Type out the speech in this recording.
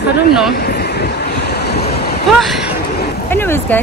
I don't know. Anyways, guys.